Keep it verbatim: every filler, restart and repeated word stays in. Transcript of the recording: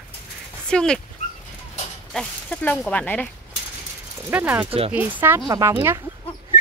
Siêu nghịch. Đây, chất lông của bạn ấy đây. Cũng rất là cực kỳ sát và bóng nhá.